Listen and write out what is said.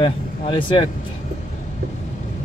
Alle 7.